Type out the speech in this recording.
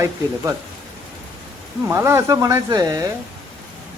Type केलं बस. मला असं म्हणायचं आहे.